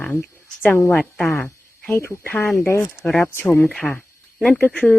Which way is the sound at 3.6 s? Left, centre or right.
Centre.